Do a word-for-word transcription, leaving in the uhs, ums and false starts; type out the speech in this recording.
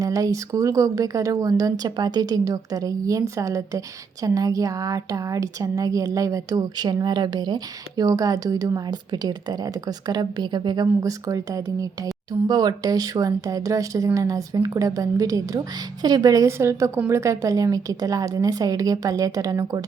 ಈ ಸ್ಕೂಲ್ಗೆ ಹೋಗ್ಬೇಕಾದ್ರೆ ಒಂದೊಂದು ಚಪಾತಿ ತಿಂದು ಹೋಗ್ತಾರೆ, ಏನು ಸಾಲುತ್ತೆ. ಚೆನ್ನಾಗಿ ಆಟ ಆಡಿ ಚೆನ್ನಾಗಿ ಎಲ್ಲ, ಇವತ್ತು ಶನಿವಾರ ಬೇರೆ ಯೋಗ ಅದು ಇದು ಮಾಡಿಸ್ಬಿಟ್ಟಿರ್ತಾರೆ, ಅದಕ್ಕೋಸ್ಕರ ಬೇಗ ಬೇಗ ಮುಗಿಸ್ಕೊಳ್ತಾ ಇದ್ದೀನಿ. ಟೈ ತುಂಬ ಹೊಟ್ಟೆ ಹಶು ಅಂತ ಇದ್ದರು. ಅಷ್ಟೊತ್ತಿಗೆ ನನ್ನ ಹಸ್ಬೆಂಡ್ ಕೂಡ ಬಂದುಬಿಟ್ಟಿದ್ರು. ಸರಿ, ಬೆಳಗ್ಗೆ ಸ್ವಲ್ಪ ಕುಂಬಳಕಾಯಿ ಪಲ್ಯ ಮಿಕ್ಕಿತ್ತಲ್ಲ, ಅದನ್ನೇ ಸೈಡ್ಗೆ ಪಲ್ಯ ಥರನೂ ಕೊಡ್ತೀನಿ.